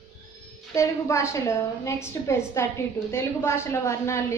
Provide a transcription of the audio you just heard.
తెలుగు భాషలో next page 32 Telugu భాషలో వర్ణాలు.